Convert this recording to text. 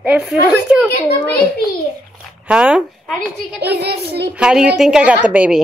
It feels How did you get the baby? Huh? How did you get the baby? How do you think I got the baby?